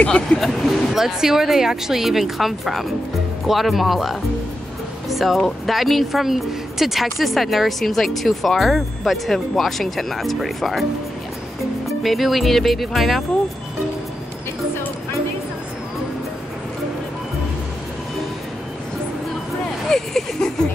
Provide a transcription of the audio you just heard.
Let's see where they actually even come from. Guatemala. So, that, I mean, from to Texas, that never seems like too far, but to Washington, that's pretty far. Yeah. Maybe we need a baby pineapple? Are they so small? It's just a little bit.